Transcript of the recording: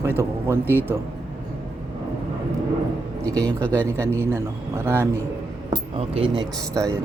Ito, kukunti ito. Hindi kayong kagani kanina, no? Marami. Okay, next tayo.